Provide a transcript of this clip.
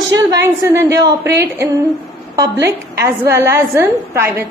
Commercial banks in India operate in public as well as in private.